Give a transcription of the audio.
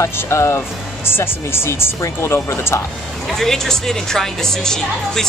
Touch of sesame seeds sprinkled over the top. If you're interested in trying the sushi, please